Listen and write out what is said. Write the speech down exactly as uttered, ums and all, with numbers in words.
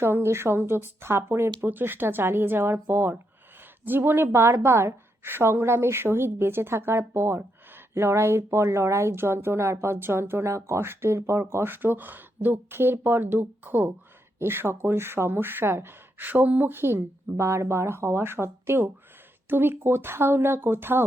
সঙ্গে সংযোগ স্থাপনের প্রচেষ্টা চালিয়ে যাওয়ার পর, জীবনে বারবার সংগ্রামের সহিত বেঁচে থাকার পর, লড়াইয়ের পর লড়াই, যন্ত্রণার পর যন্ত্রণা, কষ্টের পর কষ্ট, দুঃখের পর দুঃখ, এ সকল সমস্যার সম্মুখীন বারবার হওয়া সত্ত্বেও তুমি কোথাও না কোথাও।